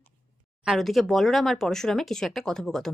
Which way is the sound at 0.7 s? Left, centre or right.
Centre.